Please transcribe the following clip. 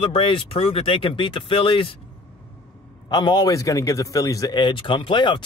The Braves prove that they can beat the Phillies, I'm always going to give the Phillies the edge come playoff.